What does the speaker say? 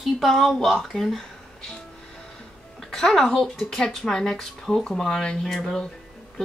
Keep on walking. I kind of hope to catch my next Pokemon in here, but it'll